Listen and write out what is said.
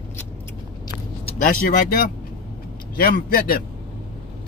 That shit right there, 750.